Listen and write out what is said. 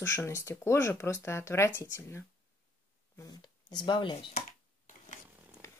Высушенности кожи просто отвратительно. Вот. Избавляюсь.